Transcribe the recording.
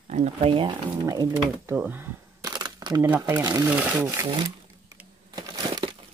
Ano kaya ang mailuto? Ito na lang kaya ang iluto ko.